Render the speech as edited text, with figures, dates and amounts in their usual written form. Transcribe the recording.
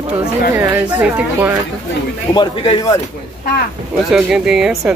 R$ 14, 24. Ô, Mari, fica aí, Mari. Tá. O joguinho de essa.